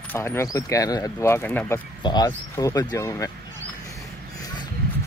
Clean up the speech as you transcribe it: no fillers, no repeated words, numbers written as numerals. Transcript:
आज मैं खुद कह रहा हूँ दुआ करना बस पास हो जाऊँ मैं।